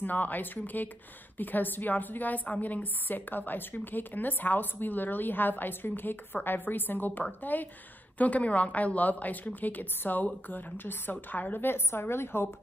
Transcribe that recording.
Not ice cream cake, because to be honest with you guys, I'm getting sick of ice cream cake. In this house, we literally have ice cream cake for every single birthday. Don't get me wrong, I love ice cream cake. It's so good. I'm just so tired of it. So I really hope